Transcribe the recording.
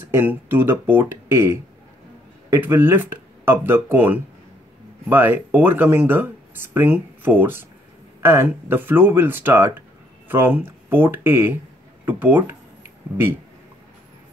In through the port A, it will lift up the cone by overcoming the spring force, and the flow will start from port A to port B.